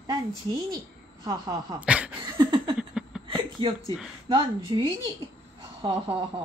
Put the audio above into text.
난 지니. 하하하. 귀엽지? 난 지니. 하하하.